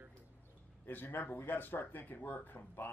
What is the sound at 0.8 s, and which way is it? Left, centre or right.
Speech, left.